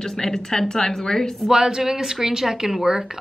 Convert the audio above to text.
Just made it 10 times worse. While doing a screen check in work,